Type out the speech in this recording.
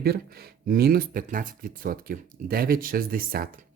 Мінус 15%, 9,60.